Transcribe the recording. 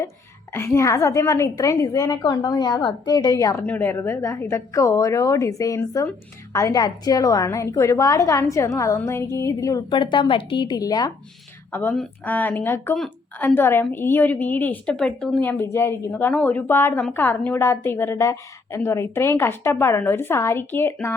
ഞാൻ സത്യം പറഞ്ഞാൽ ഇത്രയും ഡിസൈനൊക്കെ ഉണ്ടെന്ന് ഞാൻ സത്യമായിട്ട് എനിക്ക് അറിഞ്ഞൂടായിരുന്നു. ഇതൊക്കെ ഓരോ ഡിസൈൻസും അതിന്റെ അച്ചുകളുമാണ്. എനിക്ക് ഒരുപാട് കാണിച്ചു തന്നു, അതൊന്നും എനിക്ക് ഇതിൽ ഉൾപ്പെടുത്താൻ പറ്റിയിട്ടില്ല. അപ്പം നിങ്ങൾക്കും എന്താ പറയുക, ഈ ഒരു വീഡിയോ ഇഷ്ടപ്പെട്ടു എന്ന് ഞാൻ വിചാരിക്കുന്നു. കാരണം ഒരുപാട് നമുക്ക് അറിഞ്ഞൂടാത്ത ഇവരുടെ എന്താ പറയുക ഇത്രയും കഷ്ടപ്പാടുണ്ട്. ഒരു സാരിക്ക്.